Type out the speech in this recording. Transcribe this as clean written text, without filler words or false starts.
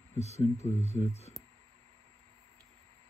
As simple as that.